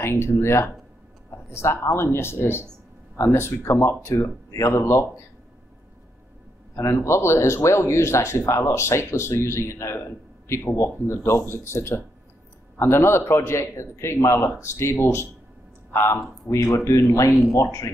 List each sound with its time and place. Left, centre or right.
0.0 s speech: left
6.7 s speech: left